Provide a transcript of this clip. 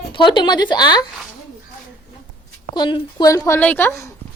Photo मध्येच आ कोण कोण फॉलो आहे का?